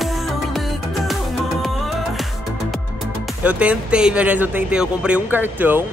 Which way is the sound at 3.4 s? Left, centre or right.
Centre.